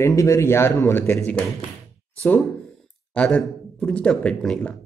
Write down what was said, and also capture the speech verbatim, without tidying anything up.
ரெண்டு பேரும் யாருன்னு முதல்ல தெரிஞ்சுக்கணும். ஸோ அதை புரிஞ்சுட்டு அப்டேட் பண்ணிக்கலாம்.